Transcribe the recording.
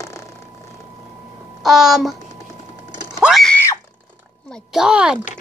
Oh my god!